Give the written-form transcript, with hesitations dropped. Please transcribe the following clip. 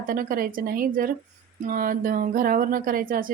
हातानं करायचं नाही. जर घरावरनं करायचं असेल.